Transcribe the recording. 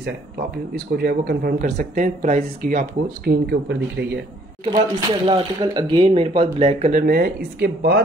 है, तो आप इसको जो है वो कंफर्म कर सकते हैं। प्राइस इसकी आपको स्क्रीन के ऊपर दिख रही है। इसके बाद इससे अगला आर्टिकल अगेन मेरे पास ब्लैक कलर में है। इसके बाद।